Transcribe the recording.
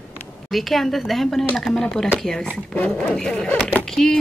Dije antes, déjenme poner la cámara por aquí, a ver si puedo ponerla por aquí.